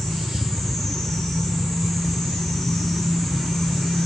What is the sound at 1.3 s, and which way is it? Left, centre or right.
Vehicle, centre.